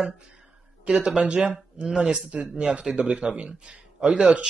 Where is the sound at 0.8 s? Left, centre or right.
Right.